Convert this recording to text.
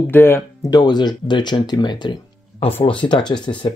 De 20 de centimetri. Am folosit aceste